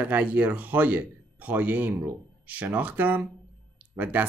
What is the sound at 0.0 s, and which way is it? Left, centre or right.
A man's voice, right.